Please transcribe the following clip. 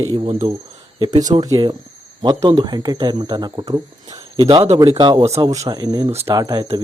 ಈ ಒಂದು ಎಪಿಸೋಡ್ಗೆ ಮತ್ತೊಂದು ಎಂಟರ್ಟೈನ್ಮೆಂಟನ್ನು ಕೊಟ್ಟರು. ಇದಾದ ಬಳಿಕ ಹೊಸ ವರ್ಷ ಇನ್ನೇನು ಸ್ಟಾರ್ಟ್ ಆಯಿತು.